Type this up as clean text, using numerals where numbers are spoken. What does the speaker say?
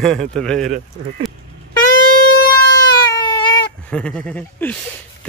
تے فیر۔